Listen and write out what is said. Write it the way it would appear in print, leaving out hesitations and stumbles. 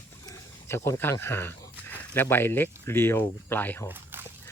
จะค่อนข้างห่าง และใบเล็กเรียวปลายหอก